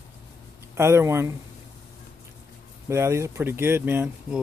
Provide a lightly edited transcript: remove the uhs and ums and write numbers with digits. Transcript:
Other one. But yeah, these are pretty good, man.